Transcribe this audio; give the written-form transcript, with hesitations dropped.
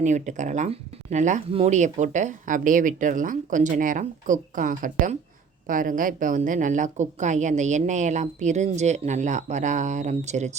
பண்ணி விட்டுக்கரலாம். நல்லா மூடியை போட்டு அப்படியே விட்டுடலாம். கொஞ்ச நேரம் குக் ஆகட்டும். பாருங்கள், இப்போ வந்து நல்லா குக் ஆகி அந்த எண்ணெயெல்லாம் பிரிஞ்சு நல்லா வர ஆரம்பிச்சிருச்சு.